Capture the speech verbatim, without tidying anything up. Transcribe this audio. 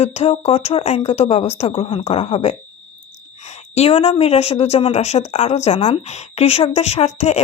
বিরুদ্ধেও কঠোর আইনগত ব্যবস্থা গ্রহণ করা হবে। ইউএনও মীর রাশেদুজ্জামান রাশেদ আরও জানান, কৃষকদের স্বার্থে।